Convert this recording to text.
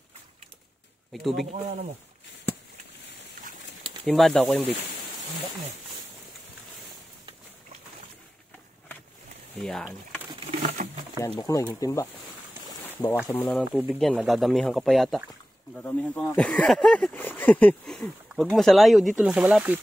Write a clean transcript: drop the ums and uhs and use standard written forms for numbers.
May tubig. Timba daw ko yung big. Ayan. Yan, buknoy, yung timba. Bawasan mo na ng tubig yan. Nadadamihan ka pa yata. Nadadamihan pa nga. Huwag mo sa layo, dito lang sa malapit.